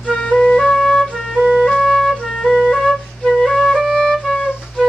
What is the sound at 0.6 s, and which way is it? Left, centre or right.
Flute, centre.